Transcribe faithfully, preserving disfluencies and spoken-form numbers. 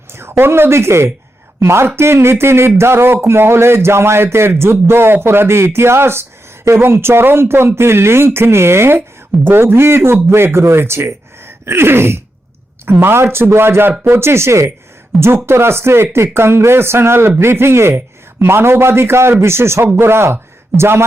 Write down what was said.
অন্যদিকে মার্কিন নীতি নির্ধারক মহলে জামায়াতের যুদ্ধ অপরাধী ইতিহাস এবং চরমপন্থী লিঙ্ক নিয়ে গভীর উদ্বেগ রয়েছে। মার্চ দু হাজার পঁচিশে যুক্তরাষ্ট্রে একটি কংগ্রেশনাল ব্রিফিংয়ে মানবাধিকার বিশেষজ্ঞরা জামায়াত।